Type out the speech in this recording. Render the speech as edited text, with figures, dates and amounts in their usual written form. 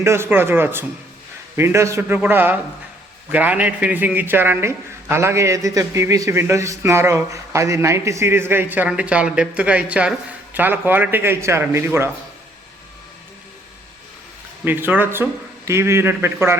Windows కూడా చూడవచ్చు. Windows చుట్టూ కూడా గ్రానైట్ ఫినిషింగ్ ఇచ్చారండి. అలాగే ఏదైతే పీవీసీ విండోస్ ఇస్తున్నారో అది 90 సిరీస్గా ఇచ్చారండి. చాలా డెప్త్గా ఇచ్చారు, చాలా క్వాలిటీగా ఇచ్చారండి. ఇది కూడా మీకు చూడొచ్చు. టీవీ యూనిట్ పెట్టుకోవడానికి.